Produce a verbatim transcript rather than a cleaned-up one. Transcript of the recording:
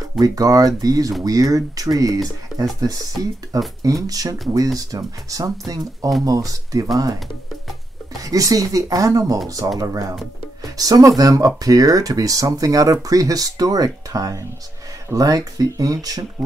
Regard these weird trees as the seat of ancient wisdom, something almost divine. You see the animals all around. Some of them appear to be something out of prehistoric times, like the ancient.